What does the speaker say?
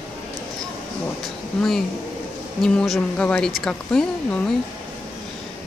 Вот. Мы не можем говорить, как вы, но мы.